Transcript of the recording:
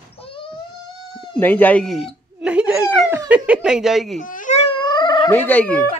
नहीं जाएगी, नहीं जाएगी, नहीं जाएगी, नहीं जाएगी।